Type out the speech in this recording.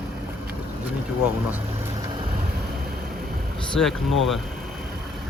Зверніть увагу, у нас все як нове.